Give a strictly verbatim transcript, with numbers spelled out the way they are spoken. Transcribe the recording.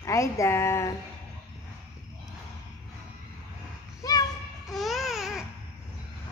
Aida.